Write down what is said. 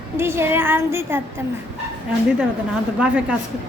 দিশে আন দিতে পারতাম না। এখন দিতে পারতো না, এখন তো বাপে কাজ।